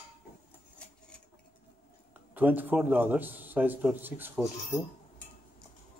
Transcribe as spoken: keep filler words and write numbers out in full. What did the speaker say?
twenty-four dollars, size thirty-six forty-two.